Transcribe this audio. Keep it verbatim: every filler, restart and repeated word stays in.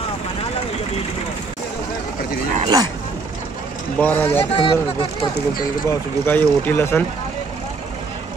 बारह हजार पंद्रह रुपये प्रति क्विंटल के भाव से बिका ये ऊटी लहसुन।